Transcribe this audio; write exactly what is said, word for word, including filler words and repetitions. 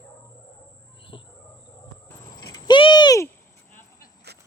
Hee!